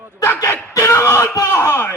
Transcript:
তাকে তৃণমূল বলা হয়।